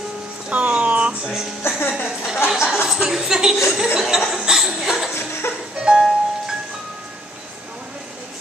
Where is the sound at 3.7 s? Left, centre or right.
Right.